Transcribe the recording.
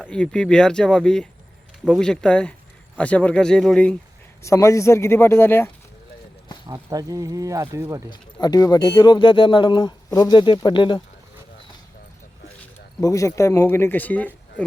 UP बिहारच्या बाबी बघू शकताय. अशा प्रकारचे लोडिंग. संभाजी सर, किती पाटे झाल्या? आत्ताची ही आठवी पाटी. आठवी पाटे. ते रोप द्या त्या मॅडमना, रोप देते पडलेलं. बघू शकताय मोहगणी कशी.